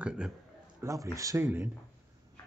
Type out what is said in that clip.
Look at the lovely ceiling.